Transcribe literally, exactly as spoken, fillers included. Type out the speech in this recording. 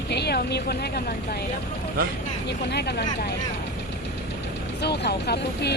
เดี๋ยวมีคนให้กำลังใจนะ ฮะ มีคนให้กำลังใจค่ะ สู้เขาครับลูกพี่